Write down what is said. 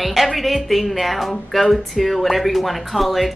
Everyday thing now, go to, whatever you want to call it.